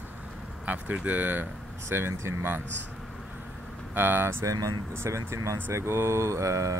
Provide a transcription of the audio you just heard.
After the 17 months. 17 months ago,